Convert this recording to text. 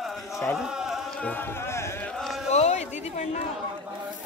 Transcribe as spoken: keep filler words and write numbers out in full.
साली। ओए दीदी प्रणाम।